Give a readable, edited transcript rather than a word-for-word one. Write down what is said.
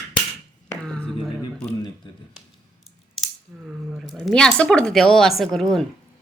असं केलं की पूर्ण निघतं ते. हां, बरोबर. मी असं फोडत होते हो, असं करून.